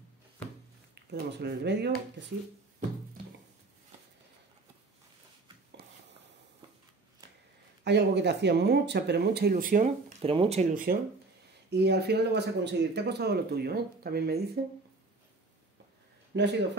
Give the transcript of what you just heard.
Ponemos en el medio, que así. Hay algo que te hacía mucha, pero mucha ilusión, pero mucha ilusión, y al final lo vas a conseguir. Te ha costado lo tuyo, ¿eh? También me dice. No ha sido fácil.